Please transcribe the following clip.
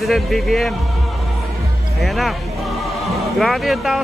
President BBM. Ayan na. Grabe yung tao.